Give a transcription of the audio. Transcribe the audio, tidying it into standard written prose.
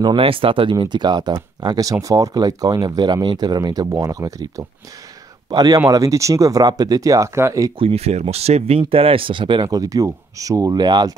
Non è stata dimenticata, anche se è un fork, Litecoin è veramente veramente buona come cripto. Arriviamo alla 25, Wrapped ETH, e qui mi fermo. Se vi interessa sapere ancora di più sulle altre